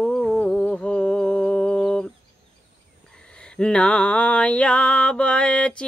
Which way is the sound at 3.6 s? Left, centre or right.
Left.